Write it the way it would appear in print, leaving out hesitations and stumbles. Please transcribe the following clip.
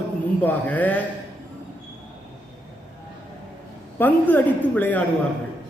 முன்பாக பந்து அடித்து விளையாடுவார்கள்.